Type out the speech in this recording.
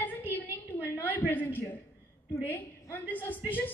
Pleasant evening to one and all present here. Today, on this auspicious